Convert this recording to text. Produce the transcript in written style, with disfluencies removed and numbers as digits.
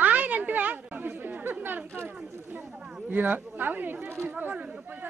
ఈయన.